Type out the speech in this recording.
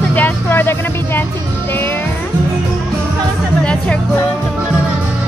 The dance floor, they're gonna be dancing there. That's her group.